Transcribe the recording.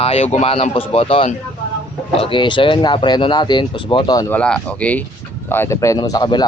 Ayaw gumana ang push button. Okay, so yun nga, preno natin, push button, wala, okay. So, ito preno mo sa kabila.